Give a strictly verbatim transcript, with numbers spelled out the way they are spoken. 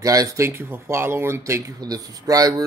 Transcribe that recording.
Guys, thank you for following. Thank you for the subscribers.